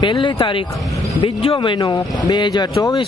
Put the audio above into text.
1 તારીખ, બીજો મહિનો 2024.